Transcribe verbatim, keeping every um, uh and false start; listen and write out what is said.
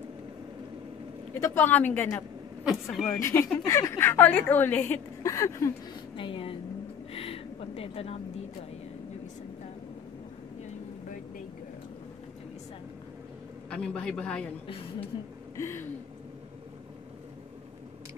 Ito po ang aming ganap sa morning. Ulit-ulit. Ayan. Kontento na kami dito. Ayan. Yung isang tao. Yung birthday girl. At yung isang. Aming bahay-bahayan.